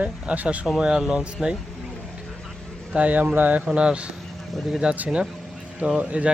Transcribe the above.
আসার সময় আর লঞ্চ নাই, তাই আমরা এখন আর ওইদিকে যাচ্ছি না। তো এই।